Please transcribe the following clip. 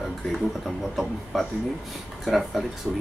Grego ketemu top 4 ini kerap kali kesulitan.